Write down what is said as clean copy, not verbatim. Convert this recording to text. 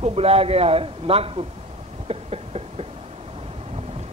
को बुलाया गया है नागपुर।